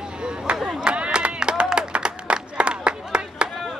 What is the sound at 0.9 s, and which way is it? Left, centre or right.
Clapping, right.